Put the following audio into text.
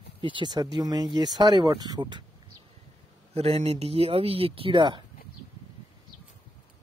पीछे सर्दियों में ये सारे वाटर शूट रहने दिए। अभी ये कीड़ा।